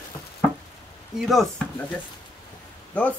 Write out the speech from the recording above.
Y dos. Gracias. Dos.